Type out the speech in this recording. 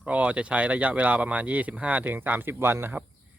ก็จะใช้ระยะเวลาประมาณ 25-30 วันนะครับ